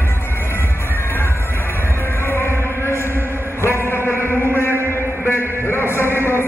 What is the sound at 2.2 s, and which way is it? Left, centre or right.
Chant, left.